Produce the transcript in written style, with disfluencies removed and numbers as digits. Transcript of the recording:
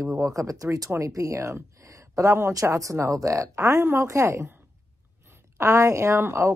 We woke up at 3:20 p.m. But I want y'all to know that I am okay. I am okay.